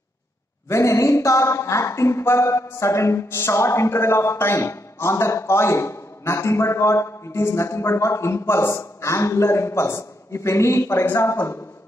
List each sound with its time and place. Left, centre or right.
0.7 s speech: left